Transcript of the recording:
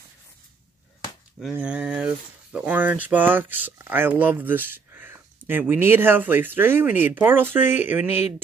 We have the orange box. I love this. And we need Half-Life 3, we need Portal 3, and we need